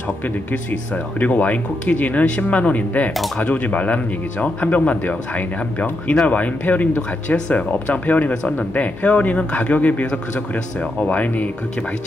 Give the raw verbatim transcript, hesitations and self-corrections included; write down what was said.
적게 느낄 수 있어요. 그리고 와인 corkage는 십만 원인데 어, 가져오지 말라는 얘기죠. 한 병만 돼요. 사 인에 한 병. 이날 와인 pairing도 같이 했어요. 업장 pairing을 썼는데 pairing은 가격에 비해서 그저 그랬어요. 어, 와인이 그렇게 맛있지.